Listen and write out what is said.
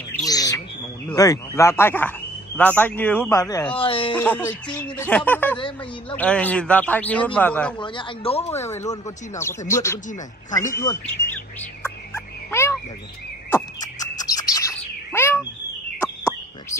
Đuôi này vẫn chỉ bằng một nửa. Cây, ra tách à? Ra tách như hút mật vậy. Ôi, người chim người ta chăm nó thế mày nhìn lông. Ê, nhìn ra tách như hút mật rồi. Lông của nó nhá, anh đố mày luôn, con chim nào có thể mượt được con chim này, khẳng định luôn. Mèo. Mèo.